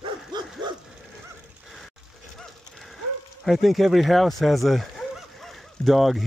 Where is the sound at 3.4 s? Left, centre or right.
Centre.